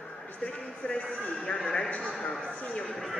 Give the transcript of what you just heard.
Представительница России Яна Радченко в синем.